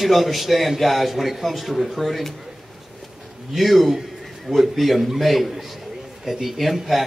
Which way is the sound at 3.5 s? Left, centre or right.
Centre.